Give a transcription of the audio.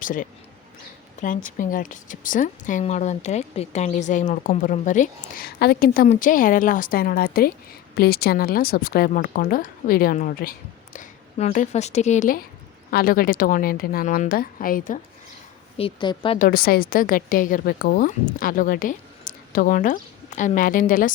ರೀ. French finger chips ಹೆಂಗೆ ಮಾಡೋದು ಅಂತೇಳಿ ಕ್ವಿಕ್ ಆ್ಯಂಡ್ ಈಸಿಯಾಗಿ ನೋಡ್ಕೊಂಬರೋಣ. ಅದಕ್ಕಿಂತ ಮುಂಚೆ ಯಾರೆಲ್ಲ ಹೊಸ್ದಾಗಿ ನೋಡಾತ್ರಿ, ಪ್ಲೀಸ್ ಚಾನಲ್ನ ಸಬ್ಸ್ಕ್ರೈಬ್ ಮಾಡಿಕೊಂಡು ವೀಡಿಯೋ ನೋಡಿರಿ. ನೋಡಿರಿ, ಫಸ್ಟಿಗೆ ಇಲ್ಲಿ ಆಲೂಗಡ್ಡೆ ತೊಗೊಂಡೇನಿ ರೀ ನಾನು ಒಂದು 5 ಈ ಟೈಪ ದೊಡ್ಡ ಸೈಜ್ದು ಗಟ್ಟಿಯಾಗಿರ್ಬೇಕು ಅವು. ಆಲೂಗಡ್ಡೆ ತೊಗೊಂಡು ಅದು ಮ್ಯಾಲಿಂದೆಲ್ಲ.